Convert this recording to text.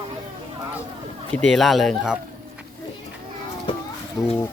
พี่เดล่าเริงครับ ดู